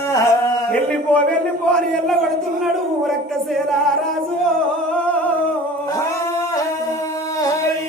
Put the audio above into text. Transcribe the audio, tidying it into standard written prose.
వెళ్ళిపో వెళ్ళిపో అని ఎల్లగొడుతున్నాడు రక్తశీల రాజు.